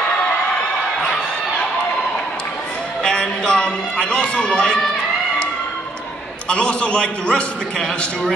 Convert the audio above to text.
And I'd also like the rest of the cast who are